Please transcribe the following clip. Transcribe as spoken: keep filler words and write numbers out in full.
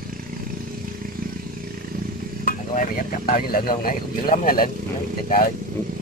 Mày coi mày dám cặp tao với Lận không nãy cũng dữ lắm ha Lận. Trời trời.